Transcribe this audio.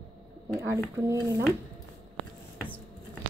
আর একটু নিয়ে নিলাম।